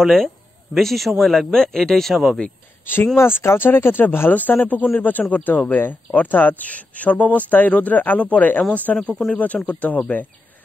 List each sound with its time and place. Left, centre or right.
0.0 s speech: centre
3.2 s speech: left
4.3 s speech: left